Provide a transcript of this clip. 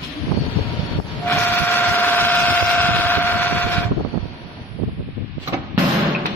(no speech)